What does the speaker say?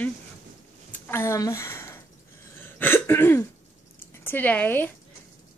Today.